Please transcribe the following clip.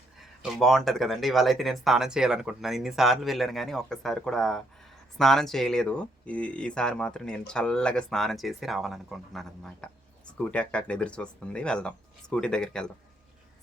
బాగుంటుంది కదండి. ఇవాళ అయితే నేను స్నానం చేయాలనుకుంటున్నాను. ఇన్నిసార్లు వెళ్ళాను కానీ ఒక్కసారి కూడా స్నానం చేయలేదు. ఈసారి మాత్రం నేను చల్లగా స్నానం చేసి రావాలనుకుంటున్నాను అనమాట. స్కూటీ అక్క అక్కడ ఎదురు చూస్తుంది, వెళ్దాం, స్కూటీ దగ్గరికి వెళ్దాం.